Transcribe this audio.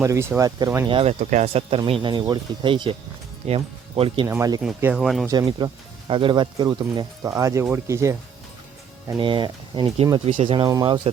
ઉંમર વિશે વાત કરવાની આવે તો કે આ 17 મહિનાની ઓળખી થઈ છે એમ ઓળખીના માલિકનું કહેવાનું છે મિત્રો. આગળ વાત કરું તમને તો આ જે ઓળખી છે અને એની કિંમત વિશે જણાવવામાં આવશે.